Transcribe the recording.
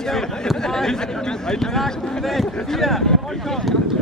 Weg, 4, und komm.